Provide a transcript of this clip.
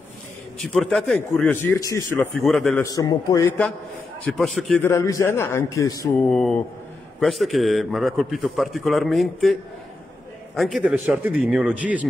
Ci portate a incuriosirci sulla figura del sommo poeta. Se posso chiedere a Luisella anche su questo che mi aveva colpito particolarmente, anche delle sorte di neologismi.